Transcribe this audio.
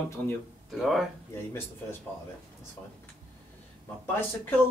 Jumped on you. Did I? Yeah, you missed the first part of it. That's fine. My bicycle.